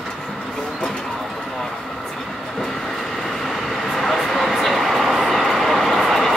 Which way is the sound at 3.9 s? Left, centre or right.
Centre.